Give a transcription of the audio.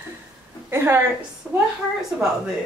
It hurts. What hurts about this?